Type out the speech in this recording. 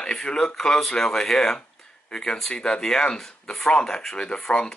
If you look closely over here, you can see that the end, the front actually, the front